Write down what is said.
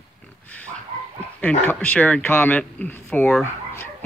And share and comment for.